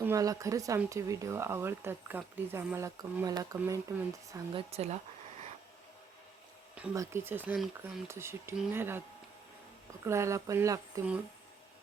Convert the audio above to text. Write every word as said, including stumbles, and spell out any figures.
तुम्हाला खरंच आमचे व्हिडिओ आवडतात का? प्लीज आम्हाला क मला कमेंटमध्ये सांगत चला. बाकीच्या सण आमचं शूटिंग नाही राहत, पकडायला पण लागते मग.